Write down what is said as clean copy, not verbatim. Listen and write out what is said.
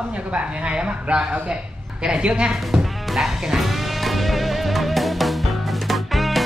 Nha các bạn, nghe hay lắm á. Rồi ok, cái này trước nha. Lát cái này.